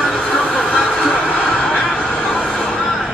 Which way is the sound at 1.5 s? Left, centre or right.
Centre.